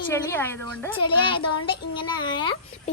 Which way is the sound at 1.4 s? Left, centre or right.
Left.